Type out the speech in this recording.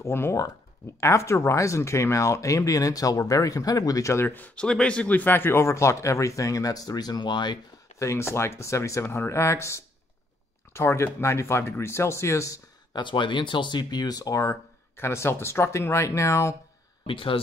Or more. After Ryzen came out, AMD and Intel were very competitive with each other, so they basically factory overclocked everything, and that's the reason why things like the 7700X target 95 degrees Celsius. That's why the Intel CPUs are kind of self-destructing right now, because